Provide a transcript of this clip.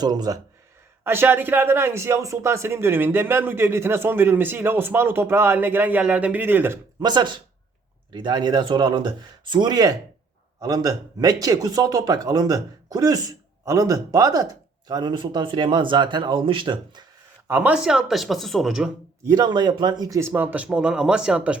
Sorumuza. Aşağıdakilerden hangisi Yavuz Sultan Selim döneminde Memlük Devleti'ne son verilmesiyle Osmanlı toprağı haline gelen yerlerden biri değildir? Mısır. Ridaniye'den sonra alındı. Suriye alındı. Mekke kutsal toprak alındı. Kudüs alındı. Bağdat. Kanuni Sultan Süleyman zaten almıştı. Amasya Antlaşması sonucu İran'la yapılan ilk resmi antlaşma olan Amasya Antlaşması.